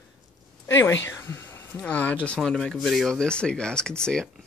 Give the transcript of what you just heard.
Anyway, I just wanted to make a video of this so you guys could see it.